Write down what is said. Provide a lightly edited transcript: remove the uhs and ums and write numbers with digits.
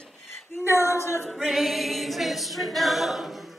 Not of greatest renown.